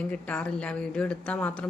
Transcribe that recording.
കിട്ടാറില്ല. വീഡിയോ എടുത്താൽ മാത്രം.